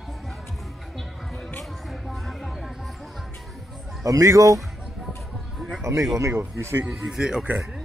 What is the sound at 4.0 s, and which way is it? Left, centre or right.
Speech, right.